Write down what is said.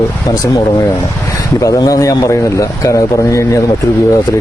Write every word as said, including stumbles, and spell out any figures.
മനസ്സിനും ഉടമയാണ്. ഇനിയിപ്പോൾ അതെന്താണെന്ന് ഞാൻ പറയുന്നില്ല, കാരണം അത് പറഞ്ഞു കഴിഞ്ഞാൽ അത് മറ്റൊരു വിവാദത്തിലേക്ക്.